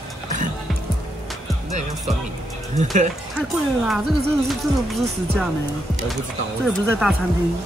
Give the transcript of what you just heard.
那很像酸民。太贵了啦，这个真的是，这个不是实价呢。我不知道，这个不是在大餐厅。